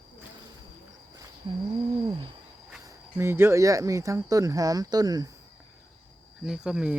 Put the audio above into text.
โอ้ มีเยอะแยะมีทั้งต้นหอมต้น นี่ก็มี